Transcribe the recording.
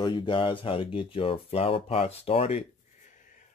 Show you guys how to get your flower pot started.